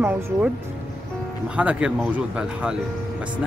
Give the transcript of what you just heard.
موجود؟ ما حدا كان موجود بهالحالة، بس.